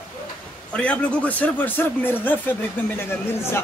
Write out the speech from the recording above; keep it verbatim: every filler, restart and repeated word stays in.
और ये आप लोगों को सिर्फ और सिर्फ मिर्ज़ा फैब्रिक में मिलेगा, मिर्ज़ा।